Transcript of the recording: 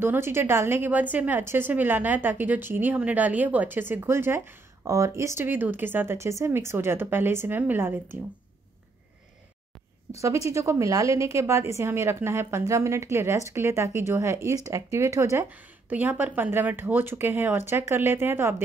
दोनों चीज़ें डालने के बाद इसे हमें अच्छे से मिलाना है ताकि जो चीनी हमने डाली है वो अच्छे से घुल जाए और ईस्ट भी दूध के साथ अच्छे से मिक्स हो जाए। तो पहले इसे मैं मिला लेती हूँ। सभी चीज़ों को मिला लेने के बाद इसे हमें रखना है 15 मिनट के लिए रेस्ट के लिए, ताकि जो है ईस्ट एक्टिवेट हो जाए। तो यहाँ पर 15 मिनट हो चुके हैं और चेक कर लेते हैं। तो आप